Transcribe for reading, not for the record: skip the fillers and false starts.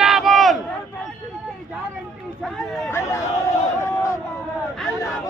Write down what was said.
बोल। एमएसपी की गारंटी चाहिए।